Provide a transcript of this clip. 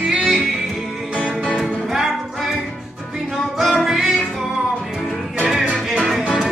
I proclaim there be no glory for me. Yeah.